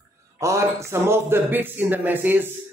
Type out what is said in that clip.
Or some of the bits in the message.